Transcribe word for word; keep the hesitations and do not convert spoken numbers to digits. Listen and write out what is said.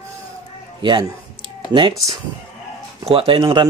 Yan. Next, kuha tayo ng RAM.